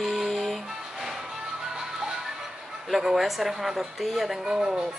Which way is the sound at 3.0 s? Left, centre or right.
Centre.